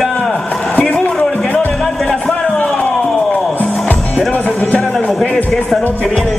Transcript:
Y burro el que no levante las manos. Queremos escuchar a las mujeres que esta noche vienen.